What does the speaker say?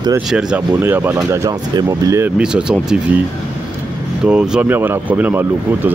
Très chers abonnés ya balandi agence immobilière Miso Son TV, tozwami awa na commune ya Maluku.